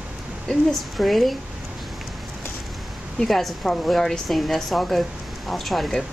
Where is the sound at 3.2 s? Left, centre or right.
Centre.